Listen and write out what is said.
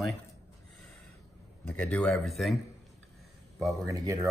Like I do everything, but we're gonna get it